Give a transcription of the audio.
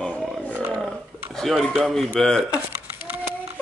Oh my god. She already got me back.